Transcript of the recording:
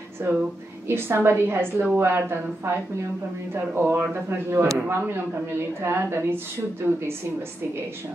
So if somebody has lower than 5 million per milliliter or definitely lower than 1 million per milliliter, then it should do this investigation.